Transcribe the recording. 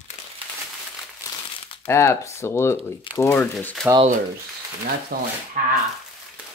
Absolutely gorgeous colors. And that's only half.